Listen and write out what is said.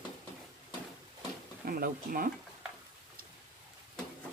നമ്മുടെ ഉപ്മാ.